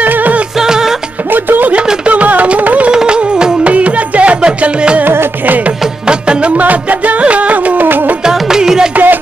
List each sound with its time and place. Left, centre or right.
0.0 s music: right
0.6 s music: centre
1.3 s music: right
2.0 s music: right
2.9 s music: right
3.6 s music: right
6.0 s music: right
6.5 s music: right
8.2 s music: centre
8.9 s music: right